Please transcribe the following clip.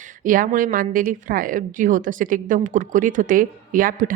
यामुळे मांदेली फ्राय जी होत असते ती एकदम कुरकुरीत होते. या पिठा.